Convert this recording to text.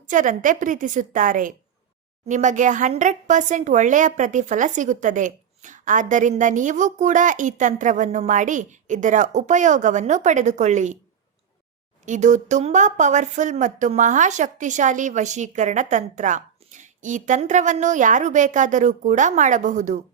ಹುಚ್ಚರಂತೆ ಪ್ರೀತಿಸುತ್ತಾರೆ. ನಿಮಗೆ 100% ಒಳ್ಳೆಯ ಪ್ರತಿಫಲ ಸಿಗುತ್ತದೆ. ಆದ್ದರಿಂದ ನೀವು ಕೂಡ ಈ ತಂತ್ರವನ್ನು ಮಾಡಿ ಇದರ ಉಪಯೋಗವನ್ನು ಪಡೆದುಕೊಳ್ಳಿ. ಇದು ತುಂಬ ಪವರ್ಫುಲ್ ಮತ್ತು ಮಹಾಶಕ್ತಿಶಾಲಿ ವಶೀಕರಣ ತಂತ್ರ. ಈ ತಂತ್ರವನ್ನು ಯಾರು ಬೇಕಾದರೂ ಕೂಡ ಮಾಡಬಹುದು.